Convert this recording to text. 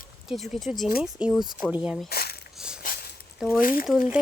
কিছু কিছু জিনিস ইউজ করি আমি। তো ওই তুলতে।